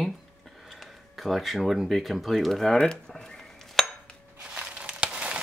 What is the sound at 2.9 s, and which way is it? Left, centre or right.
Dishes, centre.